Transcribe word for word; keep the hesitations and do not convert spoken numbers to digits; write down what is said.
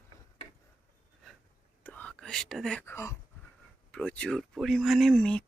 তো আকাশটা দেখো, প্রচুর পরিমাণে মেঘ।